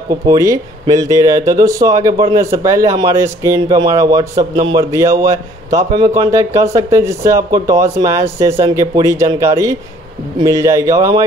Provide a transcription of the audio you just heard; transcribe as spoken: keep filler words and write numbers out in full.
आपको पूरी मिलती रहे। तो दोस्तों आगे बढ़ने से पहले हमारे स्क्रीन पे हमारा व्हाट्सअप नंबर दिया हुआ है, तो आप हमें कांटेक्ट कर सकते हैं, जिससे आपको toss match session की पूरी जानकारी मिल जाएगी। और हमारे।